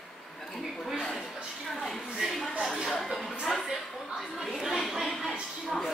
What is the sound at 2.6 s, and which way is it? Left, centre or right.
Music, centre.